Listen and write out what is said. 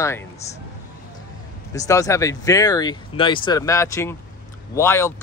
This does have a very nice set of matching wild